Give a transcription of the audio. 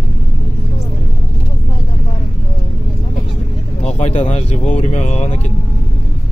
Мынау қайта ана жерде вовремя қалған екен.